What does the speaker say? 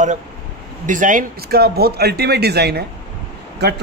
और डिज़ाइन इसका बहुत अल्टीमेट डिज़ाइन है। कट।